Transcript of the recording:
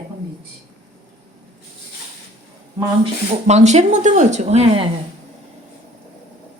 এখন দিচ্ছি। মাংসের মধ্যে বলছো? হ্যাঁ হ্যাঁ হ্যাঁ।